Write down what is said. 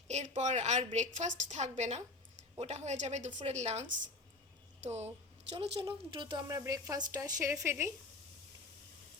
এরপর আর ব্রেকফাস্ট থাকবে না, ওটা হয়ে যাবে দুপুরের লাঞ্চ। তো চলো চলো দ্রুত আমরা ব্রেকফাস্টটা সেরে ফেলি।